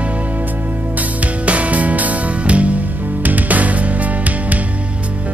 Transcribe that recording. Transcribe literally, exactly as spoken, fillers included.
(no speech)